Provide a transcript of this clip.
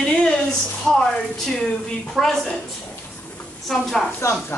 It is hard to be present sometimes.